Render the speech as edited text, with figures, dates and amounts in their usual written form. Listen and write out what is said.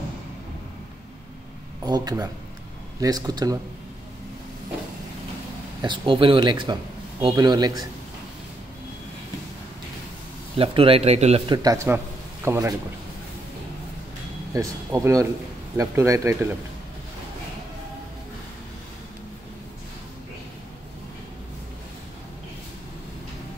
Okay ma'am, లేచి కూర్చోండి ma'am. Yes, open your legs ma'am, open your legs. Left to right, right to left, touch ma'am. Come on, ready, good. Yes, open your left to right, right to left.